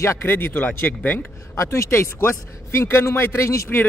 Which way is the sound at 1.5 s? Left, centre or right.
Left.